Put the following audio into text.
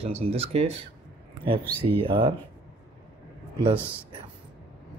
In this case, FCR plus F.